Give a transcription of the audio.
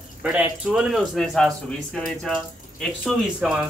But actual में उसने 720 का बेचा, 120 का।